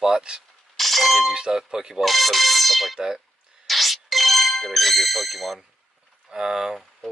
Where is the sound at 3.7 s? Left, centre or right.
Centre.